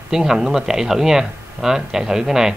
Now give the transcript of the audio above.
Tiến hành chúng ta chạy thử nha. Đó, chạy thử cái này.